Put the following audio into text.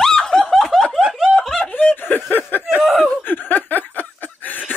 Oh my God! No!